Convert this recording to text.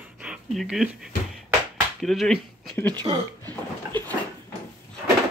You good? Get a drink. Get a drink.